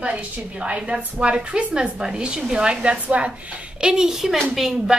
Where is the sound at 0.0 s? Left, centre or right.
Right.